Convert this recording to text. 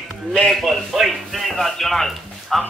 level. Băi, senzațional. Am